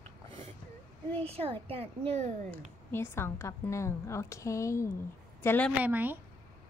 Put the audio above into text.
มี2กับ1 มี2กับ1โอเค จะเริ่มเลยไหม